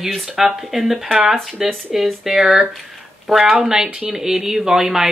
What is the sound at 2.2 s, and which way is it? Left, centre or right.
Speech, centre.